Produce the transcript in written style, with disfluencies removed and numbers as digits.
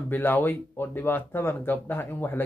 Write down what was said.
Bilaaway oo dhibaatadan gabdhaha in wax.